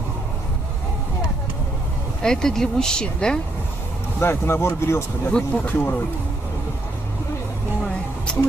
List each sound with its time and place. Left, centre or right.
2.2 s speech: centre
4.2 s speech: left
5.3 s speech: left